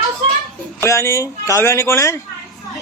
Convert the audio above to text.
काव्यानी, काव्यानी कोण आहे?